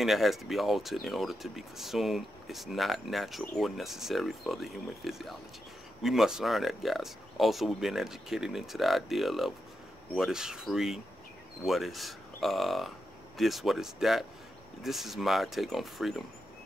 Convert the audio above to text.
That has to be altered in order to be consumed is not natural or necessary for the human physiology. We must learn that, guys. Also, we've been educated into the idea of what is free, what is this, what is that. This is my take on freedom.